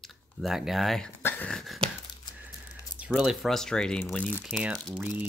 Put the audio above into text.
That guy. It's really frustrating when you can't read.